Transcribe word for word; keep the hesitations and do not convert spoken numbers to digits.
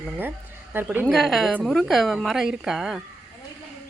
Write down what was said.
மறுபடியும் அங்கே முருங்கை மரம் இருக்கா?